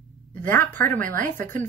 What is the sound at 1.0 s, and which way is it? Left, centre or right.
Speech, right.